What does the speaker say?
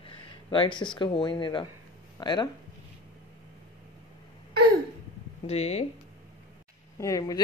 Right से इसको हो ही नहीं रहा। आयरा जी, ये मुझे।